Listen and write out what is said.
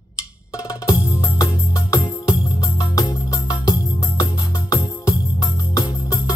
(no speech)